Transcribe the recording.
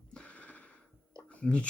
Нічого.